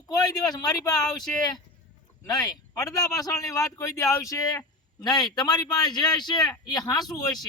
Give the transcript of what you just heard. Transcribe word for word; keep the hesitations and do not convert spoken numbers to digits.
કોઈ દિવસ મારી પાસે આવશે નહીં. પડદા પાછળની વાત કોઈ દી આવશે નહીં. તમારી પાસે જે હશે એ હાસું હશે.